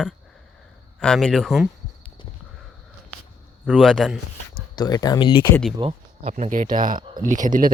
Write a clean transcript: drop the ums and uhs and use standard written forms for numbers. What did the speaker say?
আমিলুহুম রুয়াদান। তো এটা আমি লিখে দিব আপনাকে, এটা লিখে দিলে।